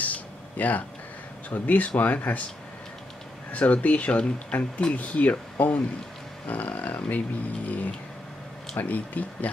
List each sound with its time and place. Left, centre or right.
0.0 s a sound: left
1.5 s speech: left
3.5 s speech: left